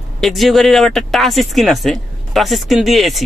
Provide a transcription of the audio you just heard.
Axio গাড়ির আবার একটা টাচ স্ক্রিন আছে, টাচ স্ক্রিন দিয়ে এসি।